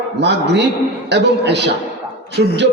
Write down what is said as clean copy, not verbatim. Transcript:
মাগরিব এবং এশা। সূর্য।